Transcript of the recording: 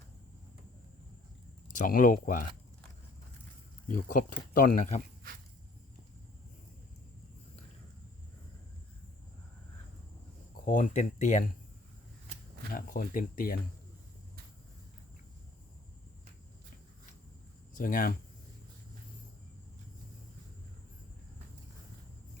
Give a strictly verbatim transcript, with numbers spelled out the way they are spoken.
สองโลกว่า อยู่ครบทุกต้นนะครับ โคนเตียนเตียน นะฮะโคนเตียนเตียน สวยงาม